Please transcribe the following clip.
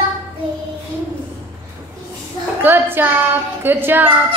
Good job, good job.